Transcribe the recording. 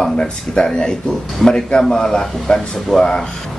Dan sekitarnya itu mereka melakukan sebuah